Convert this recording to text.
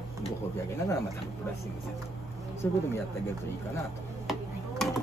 ご褒美あげながらまたブラッシングすると、そういうこともやってあげるといいかなと。